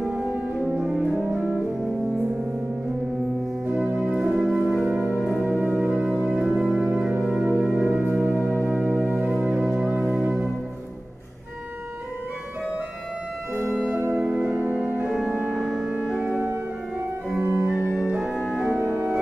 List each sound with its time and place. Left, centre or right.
0.7 s music: centre
3.6 s organ: right
4.1 s music: centre
5.6 s organ: right
6.1 s music: centre
7.0 s music: right
8.6 s organ: right
9.5 s music: centre
13.9 s music: right
14.2 s music: right
15.0 s music: centre
16.2 s music: right
17.6 s organ: right
18.5 s music: centre